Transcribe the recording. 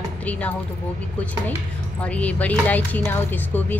जावित्री ना हो तो वो भी कुछ नहीं, और ये बड़ी इलायची ना हो तो इसको भी।